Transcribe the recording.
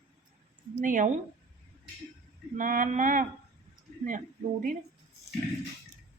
เหนียว นานมาก เนี่ย ดูดินะ